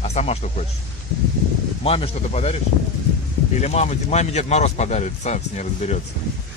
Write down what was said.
А сама что хочешь? Маме что-то подаришь? Или маме Дед Мороз подарит, сам с ней разберется.